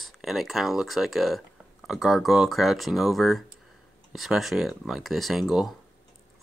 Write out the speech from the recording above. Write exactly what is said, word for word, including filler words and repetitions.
And it kinda looks like a, a gargoyle crouching over, especially at like this angle.